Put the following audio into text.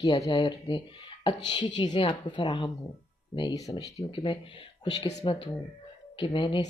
किया जाए और इतने अच्छी चीज़ें आपको फ़राहम हों। मैं ये समझती हूँ कि मैं खुशकिस्मत हूँ कि मैंने।